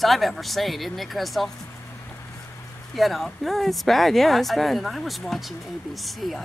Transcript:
I've ever seen, isn't it, Crystal? You know. No, it's bad. Yeah, it's bad. And I was watching ABC.